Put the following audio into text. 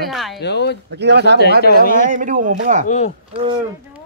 เดี๋ยว เมื่อกี้ภาษาผมให้ไปแล้วไงไม่ดูผมมึงอ่ะ เออ